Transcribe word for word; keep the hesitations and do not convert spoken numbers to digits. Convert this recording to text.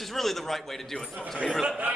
Is really the right way to do it, folks. I mean, really.